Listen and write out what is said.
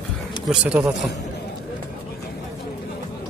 Көрсөтүп атат.